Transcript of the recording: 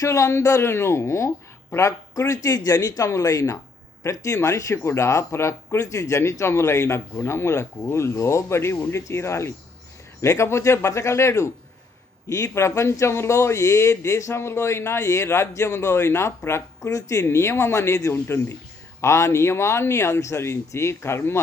మనుషులందరూ ప్రకృతి జనితములైన, ప్రతి మనిషి కూడా ప్రకృతి జనితములైన గుణములకు లోబడి ఉండి తీరాలి. లేకపోతే బతకలేడు. ఈ ప్రపంచంలో ఏ దేశంలో అయినా ఏ రాజ్యంలో అయినా ప్రకృతి నియమం అనేది ఉంటుంది. ఆ నియమాన్ని అనుసరించి కర్మ.